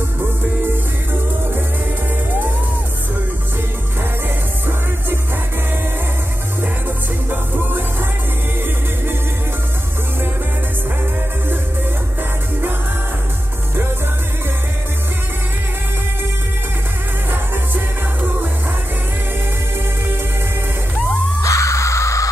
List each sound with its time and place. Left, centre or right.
7.2 s music: right
21.4 s music: left